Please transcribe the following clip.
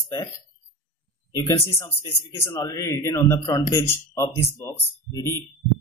Packed. You can see some specification already written on the front page of this box. Very